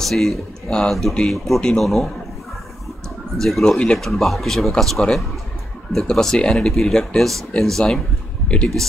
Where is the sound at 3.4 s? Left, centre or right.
Centre.